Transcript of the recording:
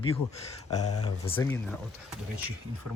Бігу. Замінена, от, до речі, інформація.